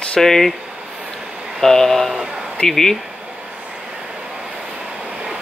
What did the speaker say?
Say TV.